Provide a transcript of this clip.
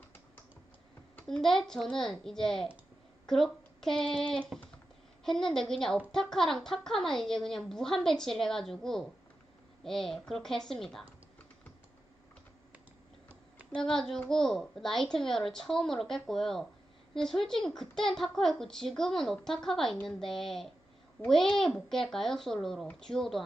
근데 저는 이제 그렇게 했는데 그냥 업타카랑 타카만 이제 그냥 무한 배치를 해가지고 예, 그렇게 했습니다. 그래가지고 나이트메어를 처음으로 깼고요. 근데 솔직히 그때는 타카였고 지금은 업타카가 있는데 왜 못 깰까요? 솔로로 듀오도.